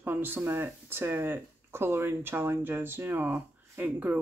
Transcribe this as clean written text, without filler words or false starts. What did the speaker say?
On some colouring challenges, you know, in group.